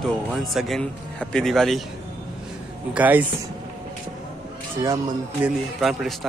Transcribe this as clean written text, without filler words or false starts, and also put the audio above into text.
તો once again happy Diwali guys. Shri Ram મંદિરની પ્રાણ પ્રતિષ્ઠા.